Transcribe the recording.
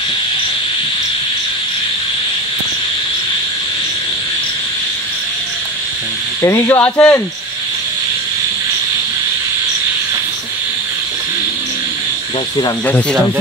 এখানে কেউ আছেন? জয় শ্রীরাম, জয় শ্রীরাম।